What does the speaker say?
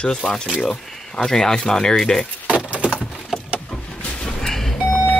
Should sponsor me though. I drink Ice Mountain every day.